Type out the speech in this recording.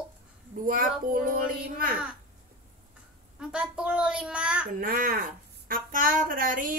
25. 45. Benar. Akar dari